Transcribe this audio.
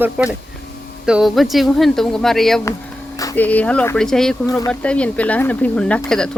પડે તો વચ્ચે હું હે ને તો હું મારે આવવું તે હાલો આપણે જઈએ, ઘુમરો મારતા આવીએ ને. પેલા હે ને ભીહું નાખે તા.